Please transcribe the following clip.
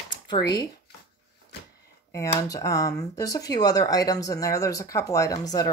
free. And there's a few other items in there. There's a couple items that are